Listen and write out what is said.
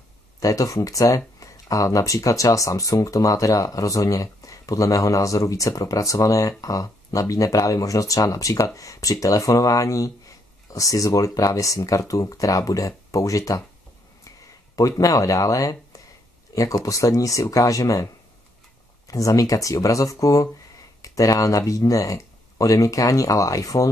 této funkce a například třeba Samsung to má teda rozhodně podle mého názoru více propracované a nabídne právě možnost třeba například při telefonování si zvolit právě SIM kartu, která bude použita. Pojďme ale dále. Jako poslední si ukážeme zamykací obrazovku, která nabídne odemykání à la iPhone.